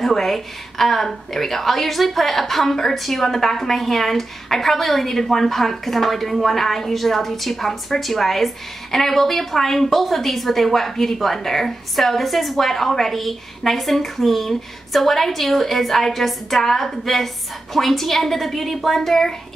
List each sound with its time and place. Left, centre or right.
0.0 s a woman's voice: centre